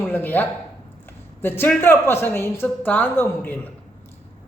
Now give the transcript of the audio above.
இல்லைங்கய்யா. இந்த சில்லற பசங்க இம்சை தாங்க முடியல.